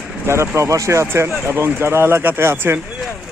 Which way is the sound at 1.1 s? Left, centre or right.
Right.